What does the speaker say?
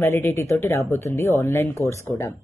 Validity తోటి రాబోతుంది online course కూడా.